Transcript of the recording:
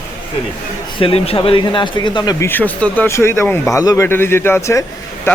সেলিম। সেলিম সাহেবের এখানে আসলে কিন্তু আমরা বিশ্বস্ততার সহিত এবং ভালো ব্যাটারি যেটা আছে।